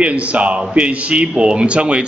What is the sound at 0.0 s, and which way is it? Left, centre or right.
A man's voice, right.